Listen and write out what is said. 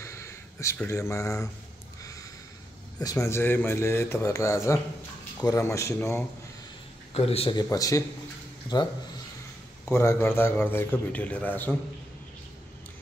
Yes भिडियोमा। यसमा चाहिँ मैले तपाईहरुलाई आज कोरा मसिनो गरिसकेपछि र कोरा गर्दा गर्दैको भिडियो लिएर आएको छु।